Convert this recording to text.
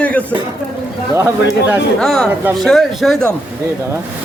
গেছে। হ্যাঁ, সেই দাম।